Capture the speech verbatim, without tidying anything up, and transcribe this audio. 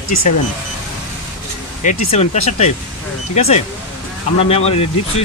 Eighty seven eighty seven pressure type, ঠিক আছে। আমরা memory deep switch.